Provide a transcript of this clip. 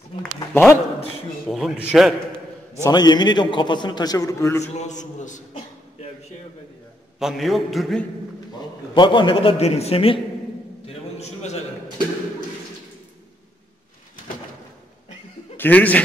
Lan! Oğlum düşer. Sana yemin ediyorum kafasını taşa vurup ölür. Su lan su burası. Ya bir şey yok hadi ya. Lan ne yok, dur bir. Bak bak ne kadar derin Semih. Telefonu düşürme sakın. Geri.